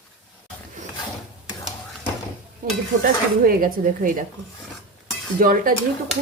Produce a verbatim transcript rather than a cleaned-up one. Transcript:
এই যে ফোটা শুরু হয়ে গেছে, দেখো, এই দেখো, জলটা যেহেতু খুব।